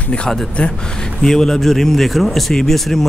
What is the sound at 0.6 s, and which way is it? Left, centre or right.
Speech, left.